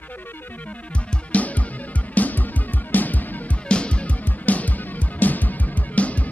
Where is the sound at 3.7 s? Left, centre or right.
Left.